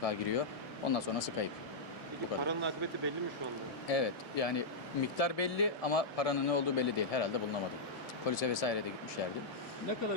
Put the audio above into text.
Giriyor. Ondan sonrası kayıp. Bu kadar. Peki paranın akıbeti belli mi şu anda? Evet, yani miktar belli ama paranın ne olduğu belli değil. Herhalde bulunamadı. Polise vesaire de gitmişlerdi. Ne kadar?